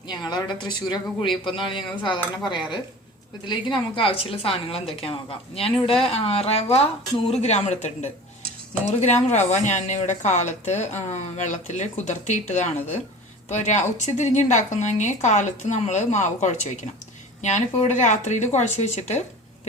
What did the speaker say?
ഞങ്ങളവിടെ തൃശ്ശൂരൊക്കെ കുഴിയപ്പം എന്നാണ് ഞങ്ങൾ സാധാരണ പറയാറ്. ഇതിലേക്ക് നമുക്ക് ആവശ്യമുള്ള സാധനങ്ങൾ എന്തൊക്കെയാണെന്ന് നോക്കാം. ഞാനിവിടെ റവ 100 ഗ്രാം എടുത്തിട്ടുണ്ട്. 100 ഗ്രാം റവ ഞാനിവിടെ കാലത്ത് വെള്ളത്തിൽ കുതിർത്തിയിട്ടതാണിത്. ഇപ്പോൾ ഉച്ച തിരിഞ്ഞുണ്ടാക്കുന്നെങ്കിൽ കാലത്ത് നമ്മൾ മാവ് കുഴച്ച് വെക്കണം. ഞാനിപ്പോൾ ഇവിടെ രാത്രിയിൽ കുഴച്ച് വെച്ചിട്ട്